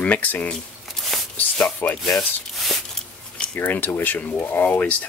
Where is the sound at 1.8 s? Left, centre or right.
Left.